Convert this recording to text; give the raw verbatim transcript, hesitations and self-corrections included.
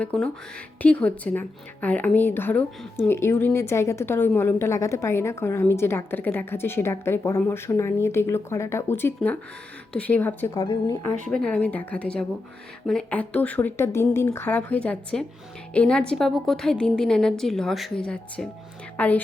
কোনো ঠিক হচ্ছে না। আর আমি ধরো ইউরিনের জায়গাতে তো আর ওই মলমটা লাগাতে পারি না, কারণ আমি যে ডাক্তারকে দেখাচ্ছি সে ডাক্তারের পরামর্শ না নিয়ে তো এগুলো করাটা উচিত না। তো সেই ভাবছে কবে উনি আসবেন আর আমি দেখাতে যাব। মানে এত শরীরটা দিন দিন খারাপ হয়ে যাচ্ছে, এনার্জি পাবো কোথায়, দিন দিন এনার্জি লস হয়ে যাচ্ছে। আর এই।